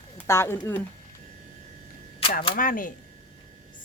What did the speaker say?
ตาอื่นๆจ้ะประมาณนี้